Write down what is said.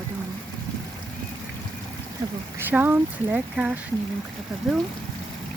To był ksiądz, lekarz, nie wiem, kto to był.